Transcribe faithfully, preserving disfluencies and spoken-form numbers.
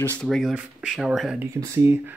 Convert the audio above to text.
Just the regular shower head. You can see.